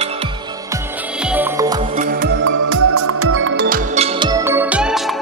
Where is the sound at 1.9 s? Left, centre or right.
Right.